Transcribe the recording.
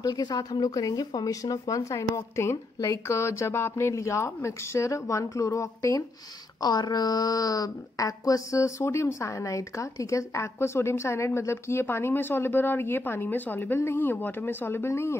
के साथ हम लोग करेंगे formation of 1 cyano octane. Like जब आपने लिया मिक्सचर 1 क्लोरोऑक्टेन और aqueous sodium cyanide का, ठीक है, aqueous sodium cyanide मतलब कि ये पानी में सॉल्युबल और ये पानी में सॉल्युबल नहीं है, वाटर में सॉल्युबल नहीं है।